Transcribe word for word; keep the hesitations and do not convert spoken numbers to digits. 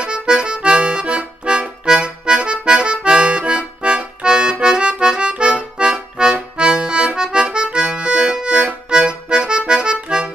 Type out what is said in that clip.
(no speech)